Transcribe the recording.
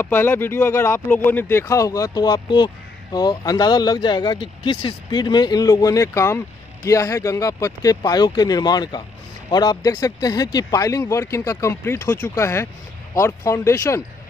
पहला वीडियो अगर आप लोगों ने देखा होगा तो आपको अंदाज़ा लग जाएगा कि किस स्पीड में इन लोगों ने काम किया है गंगा पथ के पायों के निर्माण का। और आप देख सकते हैं कि पाइलिंग वर्क इनका कंप्लीट हो चुका है और फाउंडेशन।